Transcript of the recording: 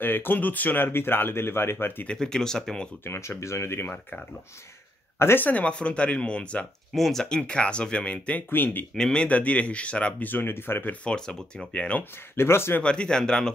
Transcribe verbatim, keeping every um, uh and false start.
eh, conduzione arbitrale delle varie partite, perché lo sappiamo tutti, non c'è bisogno di rimarcarlo. Adesso andiamo a affrontare il Monza. Monza in casa ovviamente, quindi nemmeno da dire che ci sarà bisogno di fare per forza bottino pieno. Le prossime partite andranno